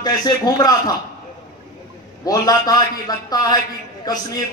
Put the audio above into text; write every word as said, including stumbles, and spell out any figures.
कैसे घूम रहा था, बोल रहा था कि लगता है कि कश्मीर।